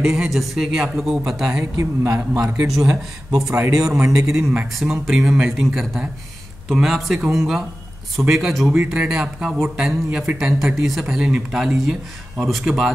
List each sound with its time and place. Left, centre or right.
0.0 s a man's voice: centre
1.8 s a man's voice: right
2.5 s a man's voice: centre
3.5 s a man's voice: right
3.9 s a man's voice: centre